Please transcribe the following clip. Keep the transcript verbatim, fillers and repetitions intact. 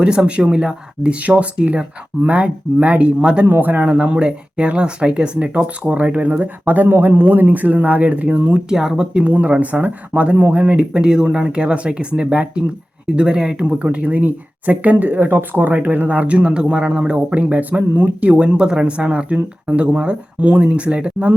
ഒരു സംശയവുമില്ല, the show stealer Mad Maddy Madan മോഹനാണ് നമ്മുടെ കേരള സ്ട്രൈക്കേഴ്സിന്റെ ടോപ്പ് സ്കോററായിട്ട് വരുന്നത്. മദൻ മോഹൻ മൂന്ന് ഇന്നിങ്സിൽ നിന്ന് ആകെ എടുത്തിരിക്കുന്നത് നൂറ്റി അറുപത്തി മൂന്ന് റൺസാണ്. മദൻ മോഹനെ ഡിപ്പെൻഡ് ചെയ്തുകൊണ്ടാണ് കേരള സ്ട്രൈക്കേഴ്സിന്റെ ബാറ്റിംഗ് ഇതുവരെയായിട്ടും പോയിക്കൊണ്ടിരിക്കുന്നത്. ഇനി സെക്കൻഡ് ടോപ്പ് സ്കോററായിട്ട് വരുന്നത് അർജുൻ നന്ദകുമാറാണ്, നമ്മുടെ ഓപ്പണിംഗ് ബാറ്റ്സ്മാൻ. നൂറ്റി ഒൻപത് റൺസാണ് അർജുൻ നന്ദകുമാർ മൂന്ന് ഇന്നിങ്സിലായിട്ട്.